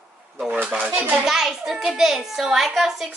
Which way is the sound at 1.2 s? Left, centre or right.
Centre.